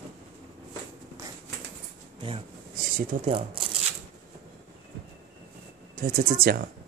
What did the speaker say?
不要，鞋鞋脱掉。对，这只脚。